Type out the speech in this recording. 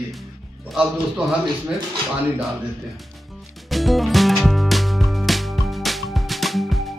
तो अब दोस्तों हम इसमें पानी डाल देते हैं।